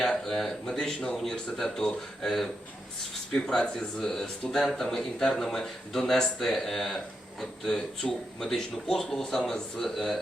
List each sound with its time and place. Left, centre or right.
0.0 s speech: centre
8.0 s speech: centre
8.4 s speech: centre